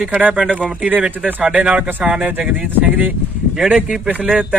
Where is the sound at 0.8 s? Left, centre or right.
Right.